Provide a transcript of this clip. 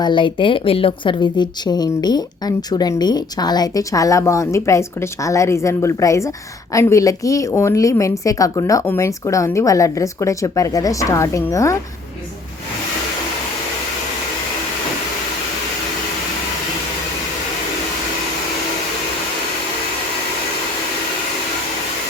వాళ్ళైతే వెళ్ళి ఒకసారి విజిట్ చేయండి. అండ్ చూడండి, చాలా అయితే చాలా బాగుంది. ప్రైస్ కూడా చాలా reasonable price. And వీళ్ళకి ఓన్లీ మెన్సే కాకుండా ఉమెన్స్ కూడా ఉంది. వాళ్ళ అడ్రస్ కూడా చెప్పారు కదా స్టార్టింగ్.